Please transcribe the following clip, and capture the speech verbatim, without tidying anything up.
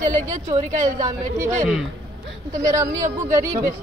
चले गया चोरी का इल्ज़ाम है, ठीक है। तो मेरा अम्मी अब्बू गरीब है।